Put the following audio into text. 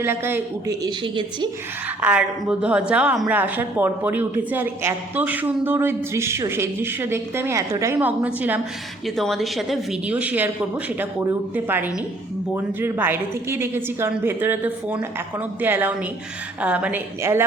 এলাকায় উঠে এসে গেছি। আর ধ্বজাও আমরা আসার পরপরই উঠেছে। আর এত সুন্দর ওই দৃশ্য, সেই দৃশ্য দেখতে আমি এতটাই মগ্ন ছিলাম যে তোমাদের সাথে ভিডিও শেয়ার করব সেটা করে উঠতে পারিনি। মন্দিরের বাইরে থেকেই দেখেছি, কারণ ভেতরে তো ফোন এখন অবধি অ্যালাউ নেই, মানে অ্যালাউ।